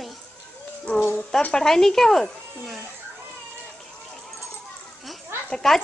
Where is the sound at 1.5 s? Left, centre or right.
Centre.